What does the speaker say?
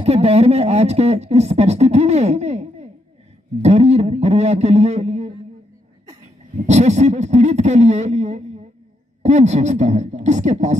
के दौर में, आज के इस परिस्थिति में गरीब गुरुआ के लिए, शोषित पीड़ित के लिए कौन सोचता है? किसके पास?